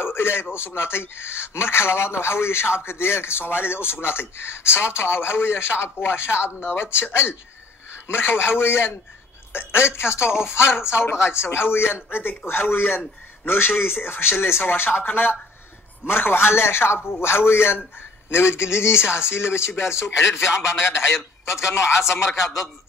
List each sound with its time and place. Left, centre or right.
0.0 s a man's voice: left